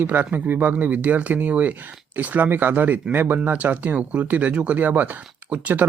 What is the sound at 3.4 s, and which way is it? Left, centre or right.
Speech, right.